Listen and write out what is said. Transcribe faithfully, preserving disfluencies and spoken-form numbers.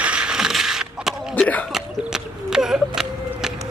Yeah.